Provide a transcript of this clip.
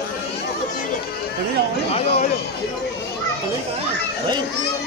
भाई।